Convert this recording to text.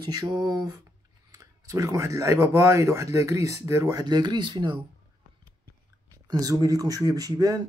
نشوف تبان لكم واحد اللعيبة بايض، واحد la graisse، دار واحد la graisse، فين هو؟ نزومي لكم شوية باش يبان.